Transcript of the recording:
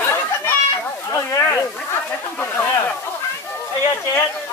Oh, yeah. Yeah.